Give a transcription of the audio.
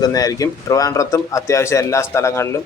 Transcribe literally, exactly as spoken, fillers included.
കൊടുക്കുന്നതായിരിക്കും. ട്രിവാൻഡ്രത്തും അത്യാവശ്യം എല്ലാ സ്ഥലങ്ങളിലും.